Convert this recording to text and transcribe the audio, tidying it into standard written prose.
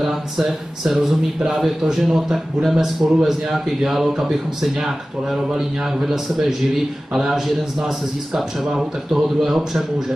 Tolerance se rozumí právě to, že no tak budeme spolu vést nějaký dialog, abychom se nějak tolerovali, nějak vedle sebe žili, ale až jeden z nás získá převahu, tak toho druhého přemůže.